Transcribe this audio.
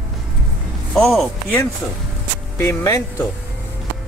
Ojo, pienso, pigmento.